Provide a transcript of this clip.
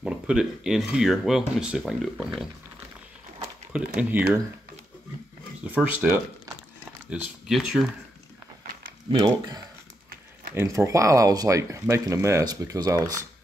I'm going to put it in here. Well, let me see if I can do it one hand. Put it in here. So the first step is get your milk. And for a while I was like making a mess because I was